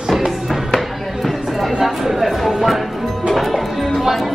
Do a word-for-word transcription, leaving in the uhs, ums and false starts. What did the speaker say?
One. One.